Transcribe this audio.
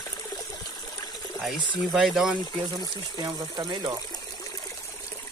Aí sim vai dar uma limpeza no sistema, vai ficar melhor.